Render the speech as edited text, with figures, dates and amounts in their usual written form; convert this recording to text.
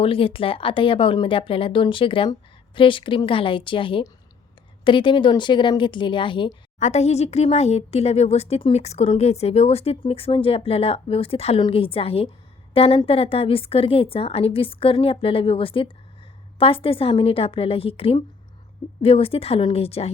Bowl घेतला आहे. आता या बाउलमध्ये आपल्याला 200 gram fresh cream घालायची आहे. तर इथे मी 200 ग्रॅम घेतलेली आहे. आता ही जी क्रीम आहे तिला व्यवस्थित मिक्स करून घ्यायचं आहे. व्यवस्थित मिक्स म्हणजे आपल्याला व्यवस्थित हलवून घ्यायचं आहे. त्यानंतर आता विस्कर घ्यायचा आणि विस्करने आपल्याला व्यवस्थित 5 ते 6 मिनिट आपल्याला ही क्रीम व्यवस्थित हलवून घ्यायची आहे.